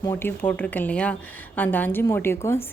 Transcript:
Motive போட்டிருக்கேன் இல்லையா, அந்த 5 மோட்டிவ்க்கும்.